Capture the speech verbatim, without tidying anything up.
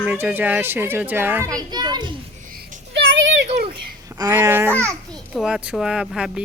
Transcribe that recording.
মেজো যা, সেজো যা, আয়ান, তোয়া ছোয়া, ভাবি।